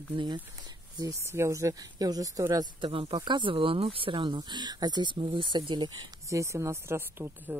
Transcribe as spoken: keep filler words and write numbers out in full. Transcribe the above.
Здесь я уже, я уже сто раз это вам показывала, но все равно. А здесь мы высадили. Здесь у нас растут.